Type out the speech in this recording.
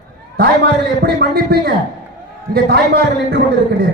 தாய்மார்கள் எப்படி மன்னிப்பீங்க? இங்க தாய்மார்கள் நின்று கொண்டிருக்கிறீர்கள்.